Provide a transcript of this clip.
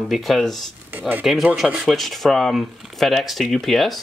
Because Games Workshop switched from FedEx to UPS.